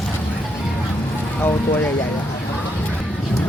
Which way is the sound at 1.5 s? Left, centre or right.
Left.